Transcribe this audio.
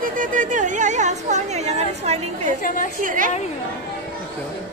Tu. Ya, Asma punya yang ada smiling face. Macam Cute eh?